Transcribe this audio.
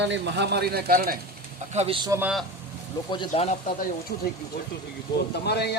મહામારીને કારણે આખા વિશ્વમાં લોકો જે દાન આપતા હતા એ ઓછું થઈ ગયું છે. તો તમારે અહીંયા.